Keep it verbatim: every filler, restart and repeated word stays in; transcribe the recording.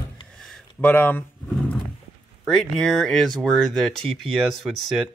But um, right here is where the T P S would sit.